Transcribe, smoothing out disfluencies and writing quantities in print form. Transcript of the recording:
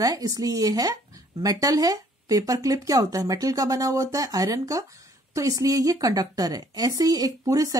है, इसलिए ये है मेटल है। पेपर क्लिप क्या होता है, मेटल का बना हुआ होता है, आयरन का, तो इसलिए ये कंडक्टर है। ऐसे ही एक पूरे।